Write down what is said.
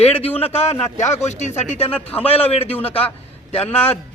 वेळ देऊ नका ना त्या गोष्टींसाठी त्यांना थांबायला वेळ देऊ नका. त्यांना.